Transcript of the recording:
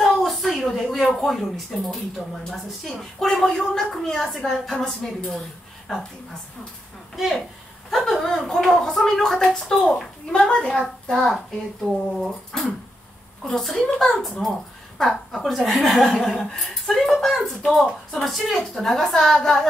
を薄い色で上を濃い色にしてもいいと思いますし、これもいろんな組み合わせが楽しめるようになっています。で、多分この細身の形と今まであった、このスリムパンツの、あ、これじゃないな。スリムパンツとそのシルエットと長さが。